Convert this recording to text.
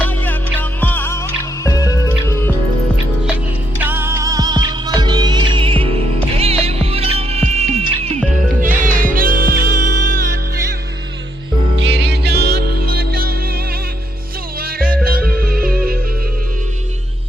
गिरिजात्मजं सुवरदं.